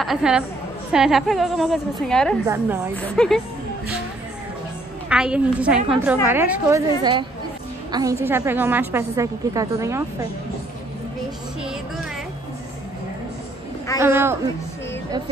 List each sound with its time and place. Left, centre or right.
0.0 s a woman's voice: centre
2.4 s a woman's voice: centre
3.0 s a woman's voice: centre
5.1 s a woman's voice: centre
7.0 s a woman's voice: centre
13.9 s a woman's voice: centre